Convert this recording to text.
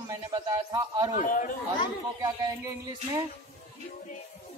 मैंने बताया था अरुण। अरुण को क्या कहेंगे इंग्लिश में?